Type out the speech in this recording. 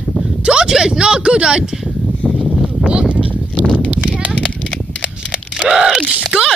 Told you it's not a good idea. What? Scott!